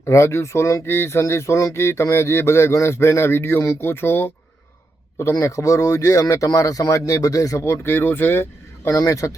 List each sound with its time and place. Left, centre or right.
0.0 s speech: left
5.1 s speech: left
8.9 s speech: left